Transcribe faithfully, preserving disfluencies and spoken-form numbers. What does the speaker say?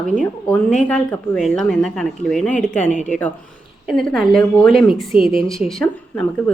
മാവിന് ഒന്നേകാൽ കപ്പ് വെള്ളം എന്ന കണക്കിൽ വേണം എടുക്കാനായിട്ട് കേട്ടോ. എന്നിട്ട് നല്ലപോലെ മിക്സ് ചെയ്തതിന് ശേഷം നമുക്ക്.